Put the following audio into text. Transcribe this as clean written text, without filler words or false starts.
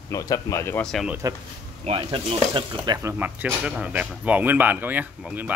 Nội thất mở cho các bác xem nội thất, ngoại thất, nội thất cực đẹp luôn, mặt trước rất là đẹp này. Vỏ nguyên bản các bác nhé, vỏ nguyên bản.